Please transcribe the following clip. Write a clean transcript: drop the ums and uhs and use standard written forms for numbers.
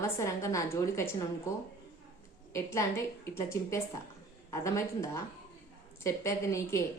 అనవసరంగా నా జోలికి వచ్చిన అనుకో, ఎట్లా అంటే ఇట్లా చింపేస్తా, అర్థమవుతుందా? చెప్పేది నీకే.